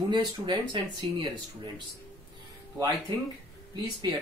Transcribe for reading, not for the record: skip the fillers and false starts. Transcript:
Junior students and senior students. So I think please pay.